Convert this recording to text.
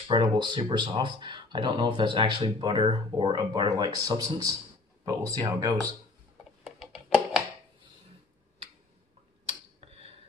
Spreadable Supersoft. I don't know if that's actually butter or a butter-like substance, but we'll see how it goes.